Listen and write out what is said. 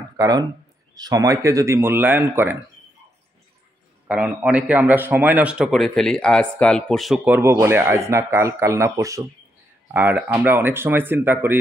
কারণ সময়কে যদি মূল্যায়ন করেন, কারণ অনেকে আমরা সময় নষ্ট করে ফেলি, আজকাল পরশু করব বলে, আজ না কাল, কাল না পরশু। আর আমরা অনেক সময় চিন্তা করি।